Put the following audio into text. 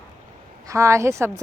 हा आहे सब्जा.